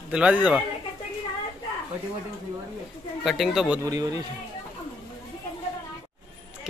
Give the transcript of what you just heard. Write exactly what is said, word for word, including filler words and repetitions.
दिलवा दी दवा। कटिंग तो बहुत बुरी हो रही है।